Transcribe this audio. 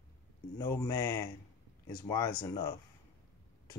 No man is wise enough to